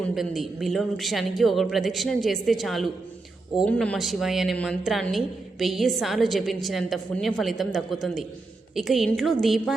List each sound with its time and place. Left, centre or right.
0.0 s a woman's voice: centre